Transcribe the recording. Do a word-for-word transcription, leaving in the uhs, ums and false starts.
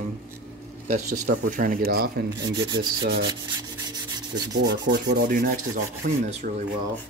That's just stuff we're trying to get off and, and get this, uh, this bore. Of course, what I'll do next is I'll clean this really well.